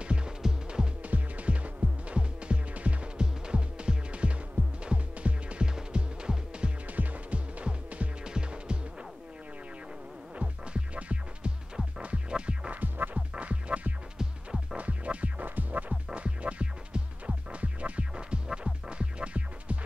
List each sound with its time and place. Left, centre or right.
0.0 s throbbing: right
0.4 s music: centre
1.0 s music: right
6.9 s music: right
8.2 s throbbing: right
10.3 s music: right
12.8 s music: right
13.1 s music: right
14.1 s music: centre
14.8 s music: right
16.2 s music: right